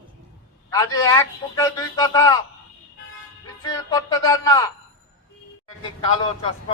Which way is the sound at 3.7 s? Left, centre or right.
Centre.